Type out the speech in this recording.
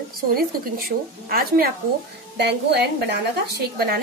Soni's cooking show. आज मैं आपको mango and banana का शेक बनाना।